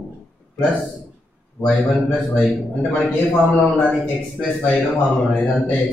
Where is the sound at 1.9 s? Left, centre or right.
Centre.